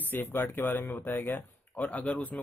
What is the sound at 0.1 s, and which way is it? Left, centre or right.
Speech, left.